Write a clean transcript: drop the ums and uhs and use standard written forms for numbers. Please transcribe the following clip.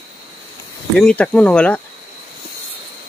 Yung itak mo nawala.